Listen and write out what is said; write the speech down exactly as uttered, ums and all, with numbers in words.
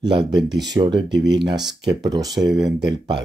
las bendiciones divinas que proceden del Padre.